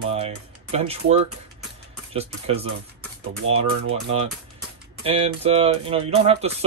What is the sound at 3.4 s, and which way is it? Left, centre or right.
Speech, right.